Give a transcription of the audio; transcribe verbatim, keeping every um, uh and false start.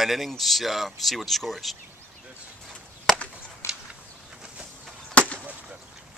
Innings, uh, see what the score is.